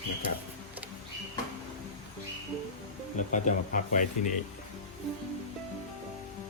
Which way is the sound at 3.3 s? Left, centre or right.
Left.